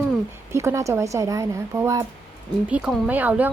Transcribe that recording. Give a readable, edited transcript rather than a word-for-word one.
พี่ก็น่าจะไว้ใจได้นะ เพราะว่าพี่คงไม่เอาเรื่อง